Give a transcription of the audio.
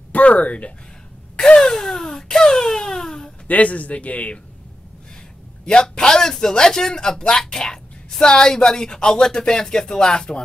Bird. Caw, caw. This is the game. Yep, Pirates: The Legend of Black Cat. Sorry, buddy, I'll let the fans guess the last one.